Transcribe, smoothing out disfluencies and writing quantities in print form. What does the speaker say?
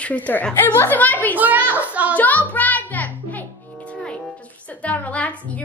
Truth or else. It wasn't my piece. Or else. Don't bribe them. Hey, it's all right. Just sit down, relax, eat your